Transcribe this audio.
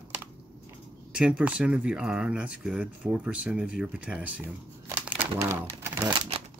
10% of your iron, that's good. 4% of your potassium. Wow, that.